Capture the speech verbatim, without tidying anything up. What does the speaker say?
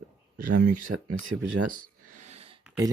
RAM yükseltmesi yapacağız.